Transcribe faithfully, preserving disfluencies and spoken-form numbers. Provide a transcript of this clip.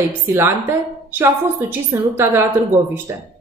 Ypsilanti și a fost ucis în lupta de la Târgoviște.